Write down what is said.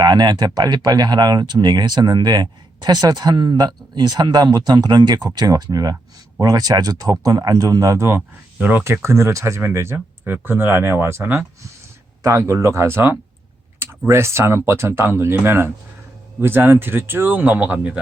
아내한테 빨리빨리 하라고 좀 얘기를 했었는데 테슬라 산 다음부터는 그런 게 걱정이 없습니다. 오늘같이 아주 덥건 안 좋은 날도 이렇게 그늘을 찾으면 되죠. 그 그늘 안에 와서는 딱 여기로 가서 rest라는 버튼 딱 눌리면은 의자는 뒤로 쭉 넘어갑니다.